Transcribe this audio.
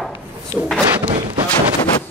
So every